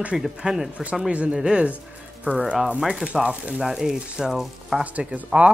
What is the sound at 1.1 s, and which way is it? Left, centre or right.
Speech, right.